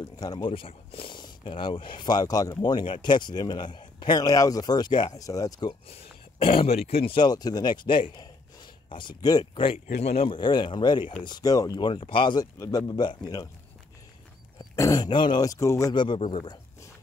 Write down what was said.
Kind of motorcycle. And I was 5 o'clock in the morning, I texted him, and apparently I was the first guy, so that's cool. But he couldn't sell it to the next day. I said, good, great, here's my number, everything, I'm ready, let's go. You want a deposit? Blah, blah, blah, blah, you know. No, it's cool, blah, blah, blah, blah, blah.